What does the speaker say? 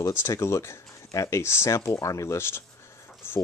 Let's take a look at a sample army list for